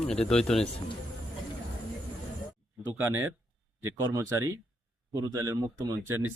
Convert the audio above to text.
এটা দ্বৈত নিচ্ছেন। দোকানের যে কর্মচারী করুতাইলের মুক্ত মঞ্চের নিচে।